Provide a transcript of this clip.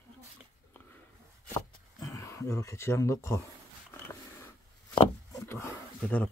이렇게 지약 넣고 또 그대로.